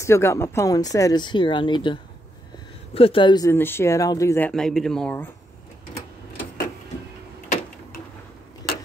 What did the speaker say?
Still got my poinsettias here. I need to put those in the shed. I'll do that maybe tomorrow.